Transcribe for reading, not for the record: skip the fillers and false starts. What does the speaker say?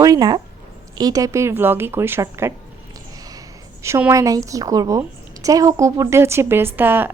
করি না, এই টাইপের ভ্লগই করি শর্টকাট, সময় নাই কি করব। যাই হোক, উপর দিয়ে হচ্ছে বেরেস্তা।